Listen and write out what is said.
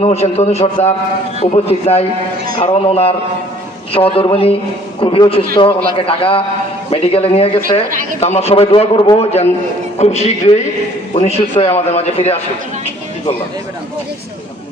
হোসেন তনু সর্দার উপস্থিত নাই, কারণ ওনার সহধর্মিণী খুবই অসুস্থ, ওনাকে ঢাকা মেডিকেলে নিয়ে গেছে। তো আমরা সবাই দোয়া করবো যেন খুব শীঘ্রই উনি সুস্থ হয়ে আমাদের মাঝে ফিরে আসে। কি করলাম?